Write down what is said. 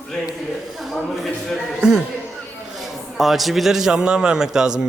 Renkli. Onları getirebiliriz. RGB'leri camdan vermek lazım.